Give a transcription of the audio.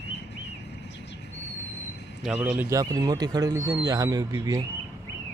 આપણે ઓલી જાફરી મોટી ખડેલી છે ને, જ્યાં સામે ઊભી બી.